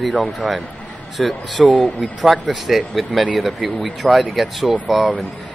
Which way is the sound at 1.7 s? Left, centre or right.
Left.